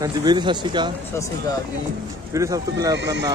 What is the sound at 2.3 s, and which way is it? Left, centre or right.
Speech, centre.